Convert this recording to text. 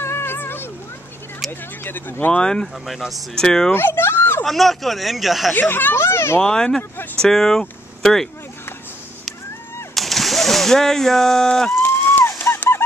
It's really warm when you get out. Did you get a good 1, I might not see. 2. Wait, no! I'm not going in, guys. You have to. 1, 2, 3. Oh my gosh. Yeah!